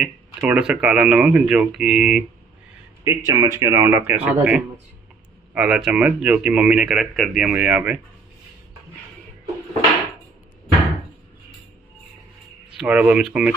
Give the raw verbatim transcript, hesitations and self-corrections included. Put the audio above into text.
थोड़ा सा काला नमक, जो कि एक चम्मच के राउंड आप कह सकते हैं, आधा चम्मच, जो कि मम्मी ने करेक्ट कर दिया मुझे यहाँ पे। और अब हम इसको मिक्स।